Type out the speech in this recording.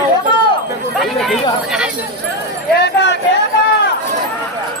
కేక కేక.